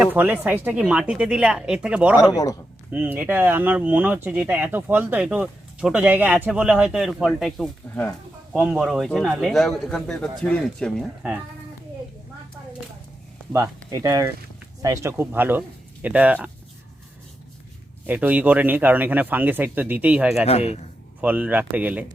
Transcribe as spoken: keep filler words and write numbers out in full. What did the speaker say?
ফলের সাইজটা কি মাটিতে দিলে এর থেকে বড় হবে? আরো বড় হবে। হুম, এটা আমার মনে হচ্ছে যে এটা এত ফল তো একটু ছোট জায়গায় আছে বলে হয়তো এর ফলটা একটু হ্যাঁ কম বড় হয়েছে, নাহলে যাই হোক, এখান থেকে এটা ছিঁড়ে নিচ্ছি আমি। হ্যাঁ হ্যাঁ, বাহ, এটার সাইজটা খুব ভালো। এটা একটু ই করে নিই, কারণ এখানে ফাঙ্গিসাইড তো দিতেই হয় গাছে ফল রাখতে গেলে।